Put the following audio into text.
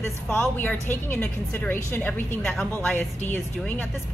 This fall, we are taking into consideration everything that Humble ISD is doing at this